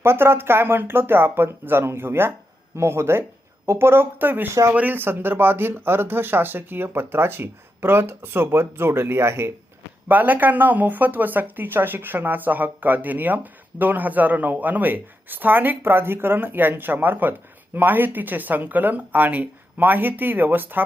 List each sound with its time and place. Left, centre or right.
0.0 s speech: right
10.1 s speech: right